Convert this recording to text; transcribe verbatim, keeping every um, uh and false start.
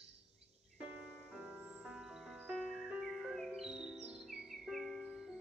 (no speech)